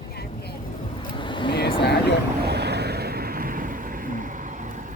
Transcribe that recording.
เมษายนเนาะ